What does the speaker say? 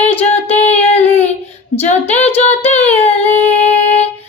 ಜೊತೆಯಲಿ, ಜೊತೆ ಜೊತೆಯಲಿ.